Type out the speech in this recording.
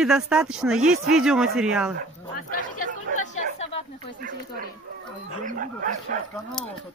Достаточно, есть видеоматериалы. А скажите, а сколько у вас сейчас собак находится на территории? Я не буду отвечать каналу.